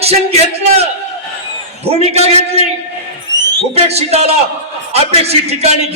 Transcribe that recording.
घेतलं, भूमिका घेतली, उपेक्षिताला अपेक्षित ठिकाणी.